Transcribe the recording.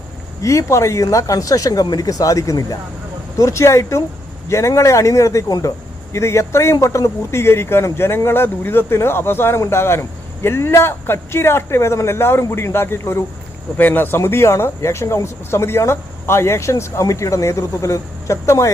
ഈ പറയുന്ന കൺസ്ട്രക്ഷൻ കമ്പനിക്ക് സാധിക്കുന്നില്ല. തീർച്ചയായിട്ടും ജനങ്ങളെ അണിനിരത്തിക്കൊണ്ട് ഇത് എത്രയും പെട്ടെന്ന് പൂർത്തീകരിക്കാനും ജനങ്ങളെ ദുരിതത്തിന് അവസാനമുണ്ടാകാനും എല്ലാ കക്ഷി രാഷ്ട്രീയ ഭേദമന്യേ എല്ലാവരും കൂടി ഉണ്ടാക്കിയിട്ടുള്ളൊരു സമിതിയാണ്, ആക്ഷൻ കൗൺസിൽ സമിതിയാണ്. ആ ആക്ഷൻ കമ്മിറ്റിയുടെ നേതൃത്വത്തിൽ ശക്തമായ